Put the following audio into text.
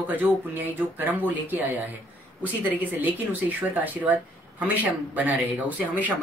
का जो पुण्याई, जो कर्म वो लेके आया है, उसी तरीके से, लेकिन उसे ईश्वर का आशीर्वाद हमेशा बना रहेगा, उसे हमेशा।